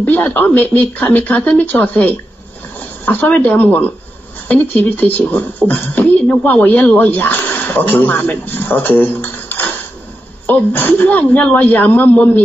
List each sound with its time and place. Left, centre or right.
0.0 s speech: left